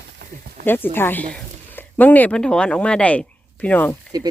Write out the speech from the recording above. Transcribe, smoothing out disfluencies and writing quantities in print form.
เดี๋ยวสิถ่ายเบิ่งเนี่ยเพิ่นถอนออกมาได้พี่น้อง สิไป